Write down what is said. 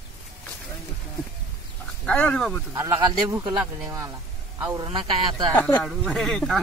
काय झालं बाबा तुला? अरे लका लय भूक लागली मला. आवर ना काय आता. लाडू.